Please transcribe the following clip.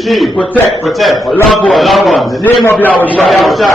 Shield. Protect. Protect. Our loved ones. Our loved ones. In the name of Yahweh.